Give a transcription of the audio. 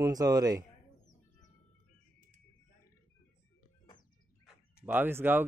कौन सा हो रे? 22 गाँव।